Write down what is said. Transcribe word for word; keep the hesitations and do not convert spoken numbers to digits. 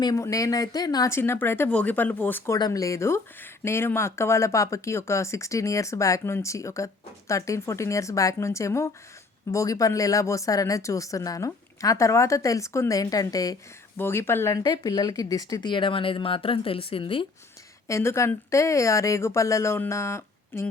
మేము నేనైతే నా చిన్నప్పుడైతే భోగిపళ్ళు పోసుకోవడం లేదు. నేను మా అక్క వాళ్ళ పాపకి ఒక sixteen years back నుంచి, ఒక thirteen fourteen years back నుంచేమో Bhogi పండ్లు ఎలా పోస్తారనేది చూస్తున్నాను. ఆ తర్వాత తెలుసుకుంది ఏంటంటే భోగి పళ్ళు అంటే పిల్లలకి దిష్టి తీయడం అనేది మాత్రం తెలిసింది. ఎందుకంటే ఆ రేగుపళ్ళలో ఉన్న.